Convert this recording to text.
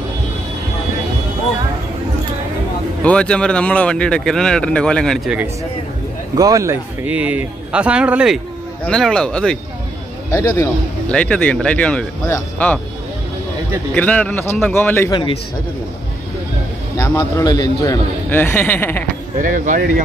ഓ അച്ഛൻ വരെ നമ്മളെ വണ്ടിയുടെ കിരണേട്ടന്റെ കോലം കാണിച്ചത് ഗൈസ്. ഗോവൻ ലൈഫ്. ഈ ആ സാധനം കൂടെ അല്ലേ ഇന്നലെ ഉള്ളാവും. അത് ലൈറ്റ് എത്തിക്കണ്ട, ലൈറ്റ് കാണൂല. ആ കിരണേട്ടന്റെ സ്വന്തം ഗോവൻ ലൈഫാണ് ഗൈസ്. ഞാൻ മാത്രമല്ല എൻജോയ് ചെയ്യണത്.